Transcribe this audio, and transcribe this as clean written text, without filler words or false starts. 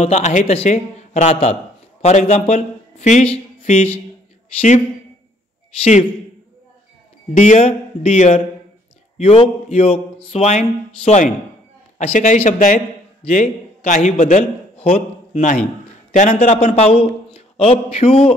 होता, आहे तसे राहतात. For example, fish fish, sheep sheep, deer deer, yoke yoke, swine swine असे काही शब्द आहेत जे काही बदल होत नाही. त्यानंतर आपण पाहू अ फ्यू.